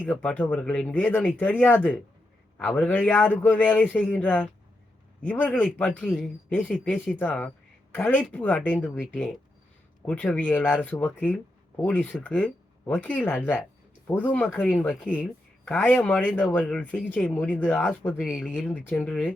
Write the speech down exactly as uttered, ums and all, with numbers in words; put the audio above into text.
பாதிக்கப்பட்டவர்களின் வேதனை தெரியாது. அவர்கள் யாருக்கோ வேலை செய்கின்றார். இவர்களை பற்றி பேசி பேசித்தான் களைப்பு அடைந்து விட்டேன். குற்றவியல் அரசு வக்கீல் போலீஸுக்கு வக்கீல் அல்ல, பொதுமக்களின் வக்கீல். காயமடைந்தவர்கள் சிகிச்சை முடிந்து ஆஸ்பத்திரியில் இருந்து சென்று.